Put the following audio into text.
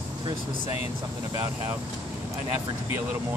Chris was saying something about how an effort to be a little more.